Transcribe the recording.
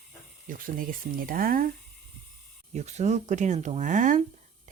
육수 내겠습니다. 육수 끓이는 동안.